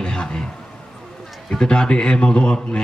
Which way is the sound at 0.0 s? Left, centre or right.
Left.